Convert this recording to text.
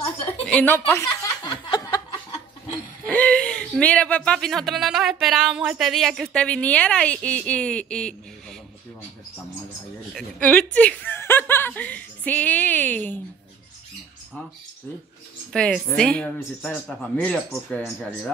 Y no pasa. Mire, pues papi, nosotros no nos esperábamos este día que usted viniera y... Me dijo Alonso que íbamos a hacer tamales ayer y Uchi. Sí. Ah, sí. He Pues sí. venido a visitar a esta familia porque en realidad.